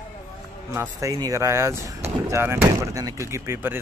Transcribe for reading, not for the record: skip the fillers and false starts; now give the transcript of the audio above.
नाश्ता ही नहीं कराया आज, जा रहे हैं पेपर देने क्योंकि पेपर।